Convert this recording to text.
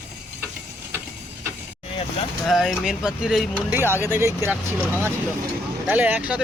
হ্যাঁ, এই মেন পাত্তির এই মুন্ডি আগে থেকেই ক্র্যাক ছিল, ভাঙা ছিল। তাহলে একসাথে।